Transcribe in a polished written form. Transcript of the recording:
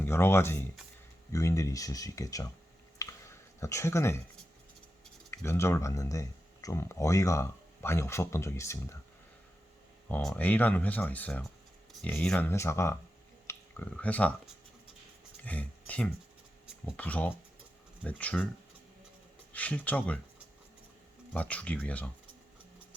여러 가지 요인들이 있을 수 있겠죠. 자, 최근에 면접을 봤는데 좀 어이가 많이 없었던 적이 있습니다. A라는 회사가 있어요. 이 A라는 회사가 그 회사의 팀, 뭐 부서, 매출, 실적을 맞추기 위해서.